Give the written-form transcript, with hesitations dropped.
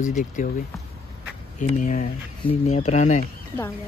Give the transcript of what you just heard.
ही देखते होगे। ये नया है, नहीं नया पुराना है।